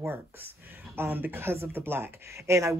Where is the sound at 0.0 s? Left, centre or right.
Right.